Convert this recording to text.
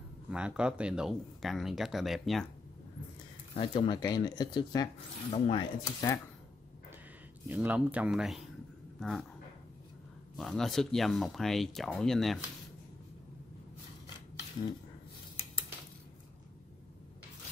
Mã có đầy đủ, cần này rất là đẹp nha. Nói chung là cây này ít xuất sắc, đóng ngoài ít xuất sắc. Những lóng trong đây. Đó. Vẫn có sức dâm một hai chỗ nha anh em.